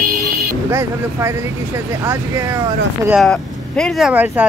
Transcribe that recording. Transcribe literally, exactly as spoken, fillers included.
तो गाइस हम लोग फाइनली ट्यूशन से आ चुके हैं और सजा फिर से हमारे साथ।